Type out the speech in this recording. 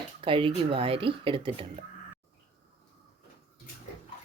കഴുകി വാരി എടുത്തിട്ടുണ്ട്.